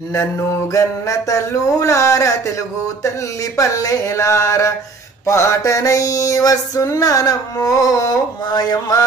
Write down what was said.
నన్ను గన్న తల్లులార తెలుగు తల్లి పల్లెలార పాటనై వస్తున్నానమ్మో మాయమ్మ.